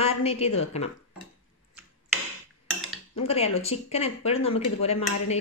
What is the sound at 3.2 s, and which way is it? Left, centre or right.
Speech, centre.